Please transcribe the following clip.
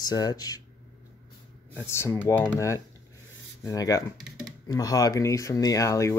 Such. That's some walnut. And I got mahogany from the alleyway.